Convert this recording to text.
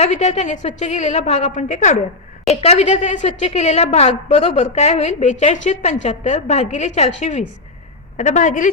विद्यार्थ्याने स्वच्छ केलेला भाग आपण ते काढूया. एका विद्यार्थ्याने स्वच्छ केलेला भाग बरोबर काय होईल? 42/75 भागिले 420. आता भागिले.